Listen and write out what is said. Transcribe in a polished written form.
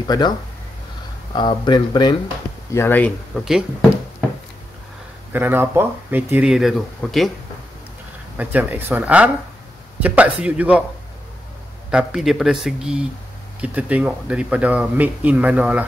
Daripada brand-brand yang lain. Okey. Kerana apa? Material dia tu. Okey. Macam Axon R cepat sejuk juga. Tapi daripada segi kita tengok daripada made in mana lah.